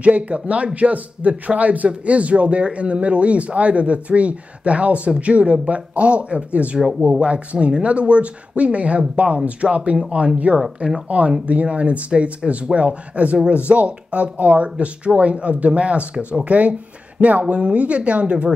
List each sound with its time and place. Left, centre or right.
0.0 s a man's voice: right